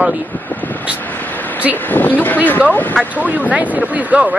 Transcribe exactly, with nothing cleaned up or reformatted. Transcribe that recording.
Charlie. See, can you please go? I told you nicely to please go, right?